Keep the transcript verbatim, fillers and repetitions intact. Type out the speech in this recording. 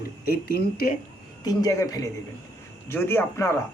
এই তিনটে তিন জায়গায় ফেলে দেবেন। যদি আপনারা।